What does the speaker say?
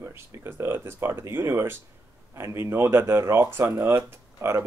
Because the Earth is part of the universe, and we know that the rocks on Earth are